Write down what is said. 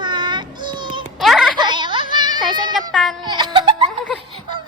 잘생겼다.